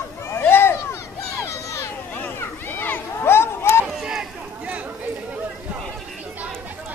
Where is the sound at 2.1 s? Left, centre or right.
Left.